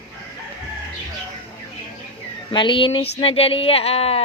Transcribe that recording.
Malinis na, Jalia.